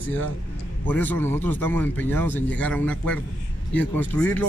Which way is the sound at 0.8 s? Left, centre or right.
Centre.